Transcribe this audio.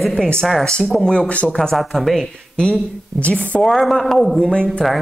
Pensar, assim como eu que sou casado também, em de forma alguma entrar.